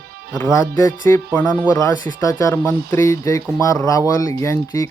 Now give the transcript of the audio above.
राज्याचे पणन व राजशिष्टाचार मंत्री जयकुमार रावल यांची.